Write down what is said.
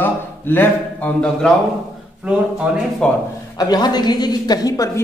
Left, on the ground floor, on a form. अब यहां देख लीजिए कि कहीं पर भी।